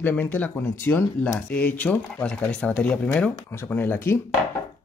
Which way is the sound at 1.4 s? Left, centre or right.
Left.